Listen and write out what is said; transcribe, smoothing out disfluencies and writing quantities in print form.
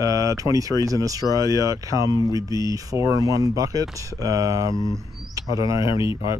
23s in Australia come with the 4-in-1 bucket. I don't know how many, I